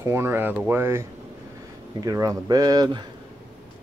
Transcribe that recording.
Corner out of the way. You can get around the bed.